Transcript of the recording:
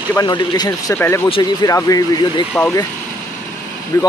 के बाद नोटिफिकेशन सबसे पहले पहुँचेगी, फिर आप मेरी वीडियो देख पाओगे। Because.